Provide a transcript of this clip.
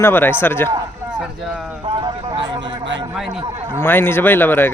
बरं आहे सर्जा? सर्जा मायणी. मायणीच्या बैला बरं आहे.